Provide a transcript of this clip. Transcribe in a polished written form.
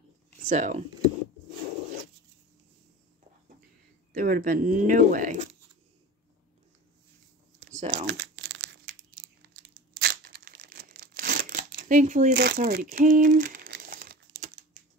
So there would have been no way. So thankfully that's already came.